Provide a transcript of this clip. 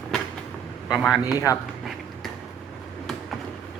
ประมาณนี้ครับ